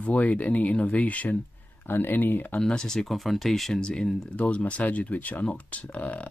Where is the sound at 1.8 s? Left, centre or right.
Left.